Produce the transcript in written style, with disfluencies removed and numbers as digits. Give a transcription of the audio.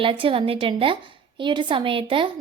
തിളച്ച് വന്നിട്ടുണ്ട്. ഈ ഒരു സമയത്ത്